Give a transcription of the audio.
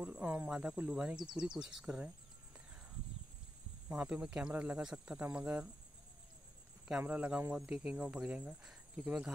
और मादा को लुभाने की पूरी कोशिश कर रहे हैं। वहाँ पे मैं कैमरा लगा सकता था, मगर कैमरा लगाऊंगा देखेंगे और भग जाएगा, क्योंकि मैं।